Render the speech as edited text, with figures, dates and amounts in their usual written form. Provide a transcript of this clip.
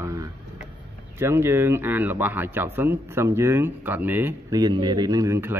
អញ្ចឹងយើងអានរបស់ឲ្យចប់សិន សឹមយើងកត់មេរៀន។ មេរៀននឹងរឿងខ្លី។